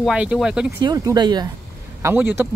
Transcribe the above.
Quay chú quay có chút xíu là chú đi rồi. Không có YouTube.